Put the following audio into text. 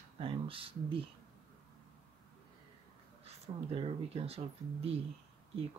Times D. From there, we can solve D equals.